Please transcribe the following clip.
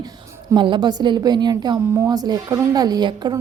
మళ్ళీ బస్సులు వెళ్ళిపోయినాయి అంటే అమ్మో అసలు ఎక్కడ ఉండాలి, ఎక్కడ.